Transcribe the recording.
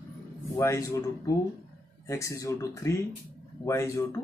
Y is equal to 2, x is equal to 3, y is equal to